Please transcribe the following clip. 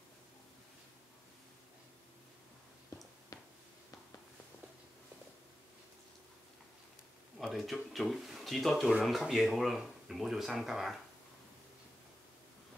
我哋至多做兩級嘢好啦，唔好做三級啊！